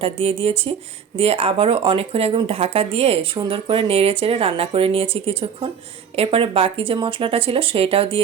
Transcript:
দিয়ে দিয়েছি। দিয়ে আবারও অনেকক্ষণ একদম ঢাকা দিয়ে সুন্দর করে নেড়ে চেড়ে রান্না করে নিয়েছি কিছুক্ষণ। এরপরে বাকি যে মশলাটা ছিল সেটাও দিয়ে।